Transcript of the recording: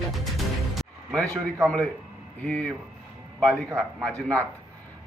महेश्वरी कांबळे ही बालिका, माझी नात.